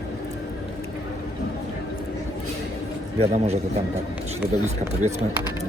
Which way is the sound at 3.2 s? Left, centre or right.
Right.